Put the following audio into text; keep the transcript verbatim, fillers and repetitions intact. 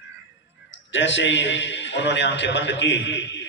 जैसे ही उन्होंने आंखें बंद की।